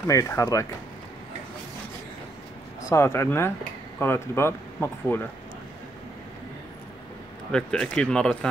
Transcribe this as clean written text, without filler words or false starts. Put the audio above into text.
ما يتحرك. صارت عندنا قارورة الباب مقفولة. للتأكيد مرة ثانية.